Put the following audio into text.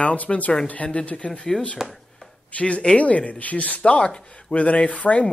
Announcements are intended to confuse her. She's alienated. She's stuck within a framework.